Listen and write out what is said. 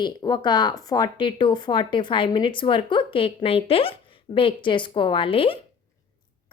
ఒక 40 to 45 minutes వరకు కేక్ని అయితే బేక్ చేసుకోవాలి.